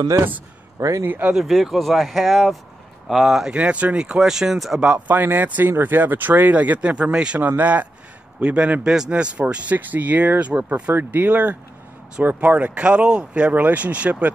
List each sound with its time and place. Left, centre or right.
0.7 s a man's voice: right
1.0 s speech: right
1.3 s speech: centre
3.5 s speech: centre